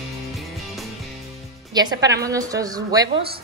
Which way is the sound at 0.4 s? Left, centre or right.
Centre.